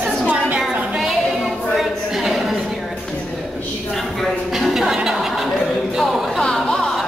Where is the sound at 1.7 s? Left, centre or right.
Centre.